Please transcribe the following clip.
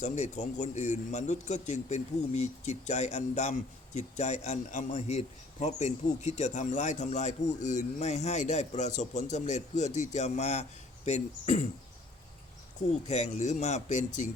สำเร็จของคนอื่น มนุษย์ก็จึงเป็นผู้มีจิตใจอันดำจิตใจอันอำมหิต เพราะเป็นผู้คิดจะทำร้ายทำลายผู้อื่นไม่ให้ได้ประสบผลสำเร็จเพื่อที่จะมาเป็น คู่แข่งหรือมาเป็นสิ่ง